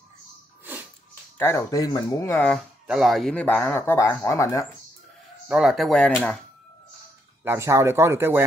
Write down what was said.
Cái đầu tiên mình muốn trả lời với mấy bạn là có bạn hỏi mình đó, đó là cái que này nè, làm sao để có được cái que.